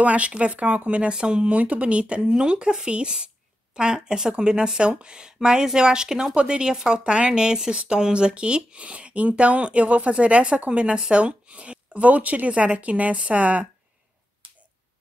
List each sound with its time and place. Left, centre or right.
0.0 s a woman's voice: right
1.1 s speech: right
1.6 s speech: right
12.4 s a woman's voice: right